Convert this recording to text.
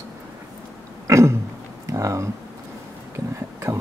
Gonna come